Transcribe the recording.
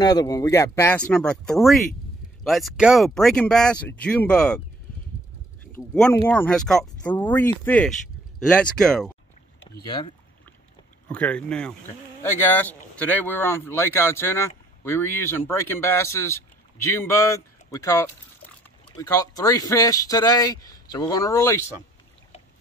Another one. We got bass number 3. Let's go. Breaking Bass Junebug. One worm has caught 3 fish. Let's go. You got it? Okay, now. Okay. Hey guys, today we were on Lake Allatoona. We were using Breaking Bass's Junebug. We caught 3 fish today, so we're going to release them.